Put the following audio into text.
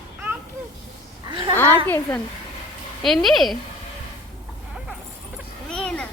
ఆకేసాను. ఏంది? నేను.